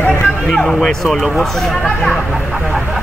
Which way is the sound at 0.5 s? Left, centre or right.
Centre.